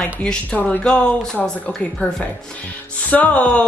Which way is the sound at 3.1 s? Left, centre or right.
Left.